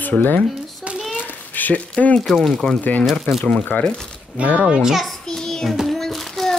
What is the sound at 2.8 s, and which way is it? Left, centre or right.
Speech, left.